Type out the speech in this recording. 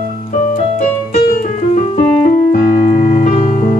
(no speech)